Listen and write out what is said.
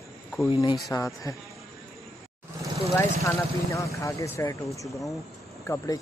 कोई नहीं साथ है। तो गाइस खाना पीना खा के सेट हो चुका हूँ, कपड़े।